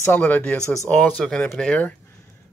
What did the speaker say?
Solid idea. So it's all still kind of up in the air.